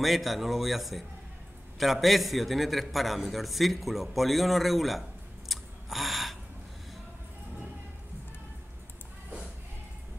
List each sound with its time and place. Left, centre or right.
0.0 s a man's voice: centre
5.5 s gasp: centre